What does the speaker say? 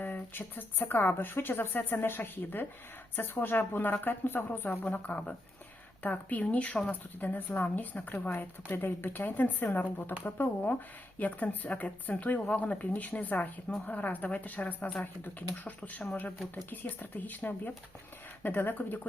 Чи це каби? Швидше за все, це не шахіди. Це схоже або на ракетну загрозу, або на каби. Так, північ, що у нас тут іде незламність, накриває, тобто йде відбиття, інтенсивна робота ППО, і акцентує увагу на північний захід. Ну, гаразд, давайте ще раз на захід докинемо. Що ж тут ще може бути? Якийсь є стратегічний об'єкт, недалеко від якої.